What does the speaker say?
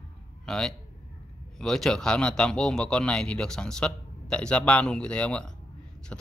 Đấy. Với trở kháng là 8 ohm và con này thì được sản xuất tại Japan luôn, quý vị thấy không ạ?